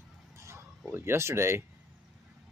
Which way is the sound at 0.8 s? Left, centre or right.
Right.